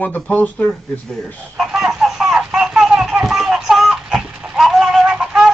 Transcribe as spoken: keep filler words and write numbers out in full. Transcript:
Want the poster, it's theirs. The poster. So, first person to come by in the chat, let me know they want the poster.